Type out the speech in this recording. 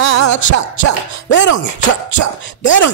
Chop, chop. They don't chop, chop. They don't.